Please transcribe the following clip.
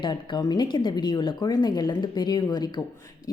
.com. இன்றைக்கி இந்த வீடியோவில் குழந்தைங்கள்லேருந்து பெரியவங்க வரைக்கும்.